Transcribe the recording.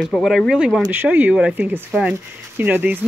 But what I really wanted to show you, what I think is fun, you know, these